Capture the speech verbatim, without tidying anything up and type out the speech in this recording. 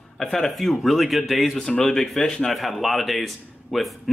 I've had a few really good days with some really big fish, and then I've had a lot of days with